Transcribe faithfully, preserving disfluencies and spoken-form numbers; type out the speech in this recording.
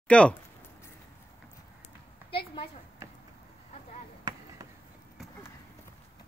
Go. That's my turn. I have to add it.